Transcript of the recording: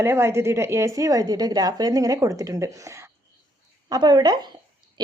വൈദ്യുതിയുടെ AC വൈദ്യുതിയുടെ graph എന്നിങ്ങനെ കൊടുത്തിട്ടുണ്ട്. അപ്പോൾ ഇവിടെ